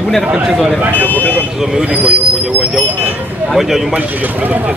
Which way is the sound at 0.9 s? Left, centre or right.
Left.